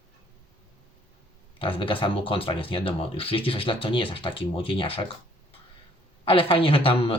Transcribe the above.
Teraz wygasa mu kontrakt, więc nie wiadomo, już 36 lat to nie jest aż taki młodzieniaszek. Ale fajnie, że tam